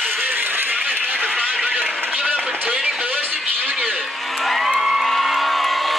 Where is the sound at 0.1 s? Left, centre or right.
Right.